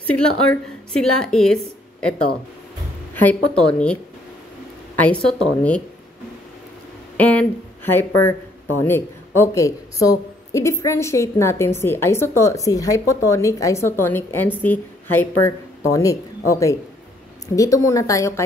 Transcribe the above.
Sila is, ito, hypotonic, isotonic, and hypertonic. Okay, so i-differentiate natin si hypotonic, isotonic, and si hypertonic. Okay, dito muna tayo kay